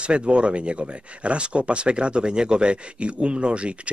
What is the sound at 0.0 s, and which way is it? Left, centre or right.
A man's voice, right.